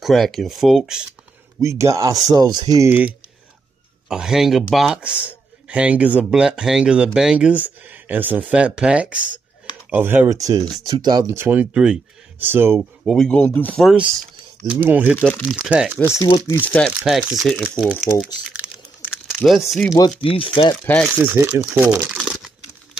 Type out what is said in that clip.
Cracking, folks. We got ourselves here a hanger box, hangers of black, hangers of bangers, and some fat packs of Heritage 2023. So what we gonna do first is we gonna hit up these packs. Let's see what these fat packs is hitting for, folks. Let's see what these fat packs is hitting for.